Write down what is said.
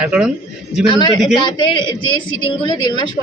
তার কারণ জিমের আমার উল্টো দিকেই দাঁতের যে সিটিংগুলো 1.5 মাস।